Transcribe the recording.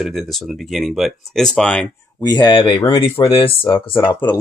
Should have did this from the beginning, but it's fine. We have a remedy for this. Like I said, I'll put a